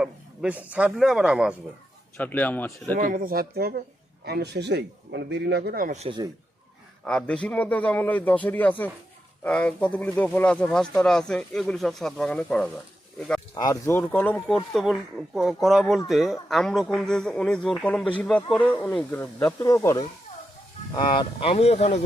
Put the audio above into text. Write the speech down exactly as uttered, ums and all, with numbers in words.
বেশ ছাড়লে আবার আম আসবে। ছাটলে আম আছে, তাই তো? সময় মতো ছাড়তে হবে, আম শেষেই, মানে দেরি না করে আমার শেষেই। আর দেশির মধ্যেও যেমন ওই দশেরই আছে, আহ, কতগুলি দোফলা আছে, ভাস্তারা আছে, এগুলি সব ছাদ বাগানে করা যায়। এ গা- আর জোর কলম করতে বল ক- করা বলতে আম্রকুঞ্জে উনি জোর কলম বেশিরভাগ করে, উনি গ্রাফটিংও করে। আর আমি এখানে।